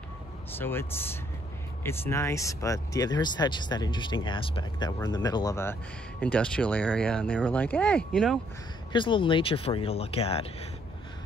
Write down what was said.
So it's nice, but yeah, there's just that interesting aspect that we're in the middle of a industrial area, and they were like, hey, you know, here's a little nature for you to look at.